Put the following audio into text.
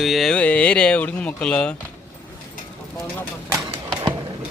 ఏరే ఉడికిన మొక్కలు.